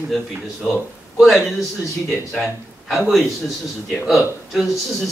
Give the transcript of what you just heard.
德比的时候，郭台铭是47.3，韩国瑜是40.2，就是40。